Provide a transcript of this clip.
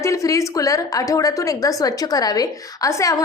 Fridge, cooler आठवड्यातून एकदा स्वच्छ करावे असे आवाहन.